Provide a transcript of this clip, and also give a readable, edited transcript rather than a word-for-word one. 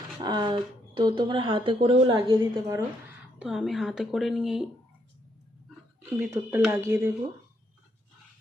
তো তোমরা হাতে করেও লাগিয়ে দিতে পারো। তো আমি হাতে করে নিয়েই ভিতরটা লাগিয়ে দেব।